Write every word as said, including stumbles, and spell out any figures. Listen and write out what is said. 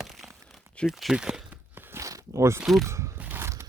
Чик-чик. Ось тут.